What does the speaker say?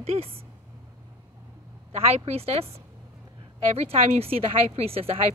This, the High Priestess, every time you see the High Priestess, the High